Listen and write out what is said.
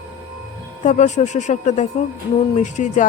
তারপর সর্ষে শাকটা দেখো নুন মিষ্টি যা